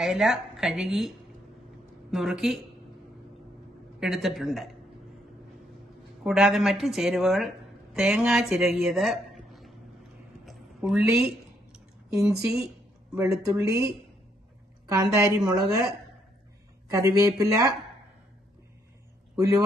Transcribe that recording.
അയല കഴുകി നുറുക്കി എടുത്തിട്ടുണ്ട്. കൂടാതെ മറ്റ് ചേരുവകൾ: തേങ്ങ ചിരകിയത്, ഉള്ളി, ഇഞ്ചി, വെളുത്തുള്ളി, കാന്താരി മുളക്, കറിവേപ്പില, ഉലുവ.